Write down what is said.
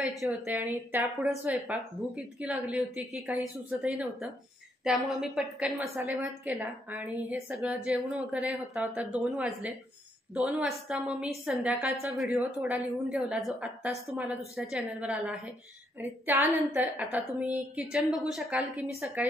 व्हायचे होते आणि त्यापुढं स्वयंपाक, भूक इतकी लागली होती की काही सुचतही नव्हतं. त्यामुळं मी पटकन मसाले भात केला आणि हे सगळं जेवण वगैरे होता होता 2 वाजले. 2 वाजता मग मी संध्याकाळचा व्हिडिओ थोडा लिहून ठेवला, जो आत्ताच तुम्हाला दुसऱ्या चॅनलवर आला आहे. आणि त्यानंतर आता तुम्ही किचन बघू शकाल की मी सकाळी